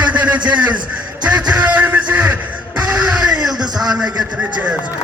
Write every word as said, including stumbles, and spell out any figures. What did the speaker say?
Edeceğiz. Gecelerimizi parlayan yıldız haline getireceğiz.